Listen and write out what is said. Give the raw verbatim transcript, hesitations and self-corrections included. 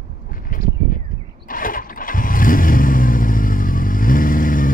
(no speech)